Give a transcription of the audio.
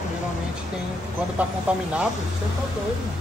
Geralmente tem, quando tá contaminado, você tá doido, mano.